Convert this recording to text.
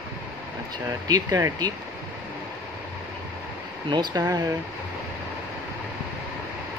अच्छा, टीथ कहाँ है? टीथ। नोज कहाँ है?